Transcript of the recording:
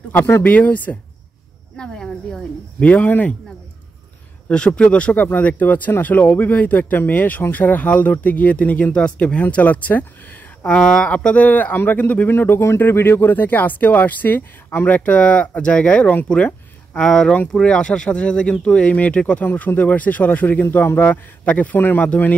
আপনার বিয়ে হয়েছে? না ভাই, আমার বিয়ে হয়নি। বিয়ে হয় নাই? না ভাই। সুপ্রিয় দর্শক, আপনারা দেখতে পাচ্ছেন আসলে অবিবাহিত একটা মেয়ে সংসারের হাল ধরতে গিয়ে তিনি কিন্তু আজকে ভ্যান চালাচ্ছে। আপনাদের আমরা কিন্তু বিভিন্ন ডকুমেন্টারি ভিডিও করে থাকি। আজকেও আসছি আমরা একটা জায়গায় রংপুরে। আর রংপুরে আসার সাথে সাথে কিন্তু এই মেয়েটির কথা আমরা শুনতে পারছি। সরাসরি কিন্তু আমরা তাকে ফোনের মাধ্যমে নিয়ে।